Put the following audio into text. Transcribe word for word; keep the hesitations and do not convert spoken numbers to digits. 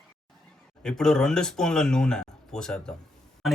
ఇప్పుడు రెండు స్పూన్ల నూనె పోసేద్దాం.